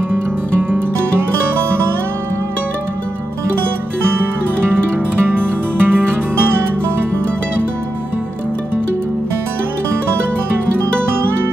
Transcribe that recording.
(no speech)